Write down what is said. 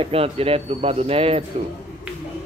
Canto, direto do Bar do Neto.